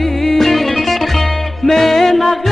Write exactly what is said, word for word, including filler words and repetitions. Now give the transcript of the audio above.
Με ένα